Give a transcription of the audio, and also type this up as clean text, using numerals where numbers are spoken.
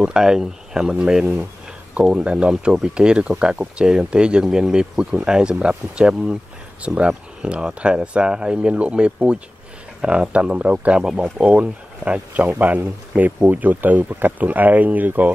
ខ្លួនឯង មិនមែនកូនដែលនាំចូលពីគេឬក៏ការគប់ជេរទេ។ យើងមានមេពូជខ្លួនឯងសម្រាប់ចិញ្ចឹម សម្រាប់ថែរក្សា ហើយមានលក់មេពូជតាមតម្រូវការរបស់បងប្អូន អាចចង់បានមេពូជយកទៅប្រកាត់ខ្លួនឯងឬក៏